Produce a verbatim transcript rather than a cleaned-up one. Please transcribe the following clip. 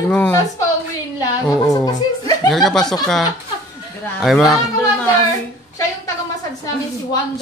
No. Tapos pauwiin lang. Oo. Nga pasok ka. Ay, mga Mga ka-wonder, siya yung taga-massage namin, si Wonder.